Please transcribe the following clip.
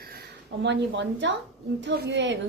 어머니 먼저 인터뷰에